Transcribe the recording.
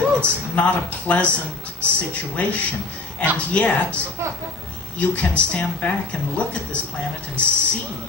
It's not a pleasant situation. And yet, you can stand back and look at this planet and see